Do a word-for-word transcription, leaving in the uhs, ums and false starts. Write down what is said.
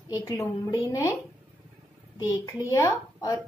एक लोमड़ी ने देख लिया और।